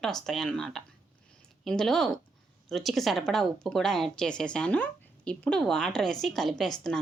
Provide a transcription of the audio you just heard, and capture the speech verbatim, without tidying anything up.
వస్తాయి అన్నమాట. ఇందులో రుచికి సరిపడా ఉప్పు కూడా యాడ్ చేసేసాను. ఇప్పుడు వాటర్ వేసి కలిపేస్తున్నాను.